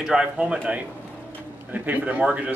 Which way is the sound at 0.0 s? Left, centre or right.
Centre.